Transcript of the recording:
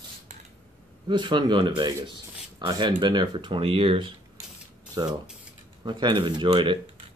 It was fun going to Vegas. I hadn't been there for 20 years, so I kind of enjoyed it.